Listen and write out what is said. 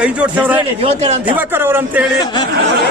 ಕೈ ಜೋಡಿಸವ್ರೆ ದಿವಾಕರ್ ಅವರು ಅಂತ ಹೇಳಿ.